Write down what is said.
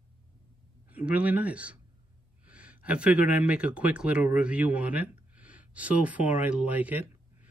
Really nice. I figured I'd make a quick little review on it. So far, I like it.